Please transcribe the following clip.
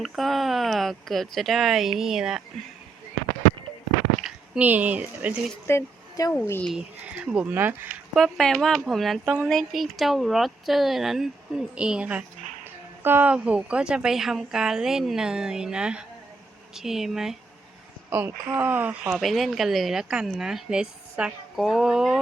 ก็เกือบจะได้นี่ละ นี่เป็นทวิตเตอร์เจ้าวีผมนะ ก็แปลว่าผมนั้นต้องเล่นที่เจ้าโรเจอร์นั้นนั่นเองค่ะ ก็ผมก็จะไปทำการเล่นเลยนะ โอเคไหม ผมก็ขอไปเล่นกันเลยแล้วกันนะ Let's go.